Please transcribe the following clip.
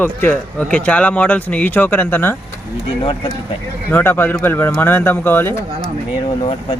Okay, చాలా models ఉన్నాయి. ఈ చోకర్ ఎంతనా? ఇది 110 రూపాయలు. 110 రూపాయలు. మనం ఎంత అమ్ముకోవాలి? మీరు 110.